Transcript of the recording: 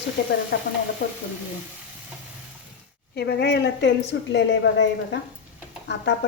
सुटेपर्यंत आपण याला परतून घेऊया. हे बघा, याला तेल सुटलेलं आहे बघा. हे बघा, आता आपण.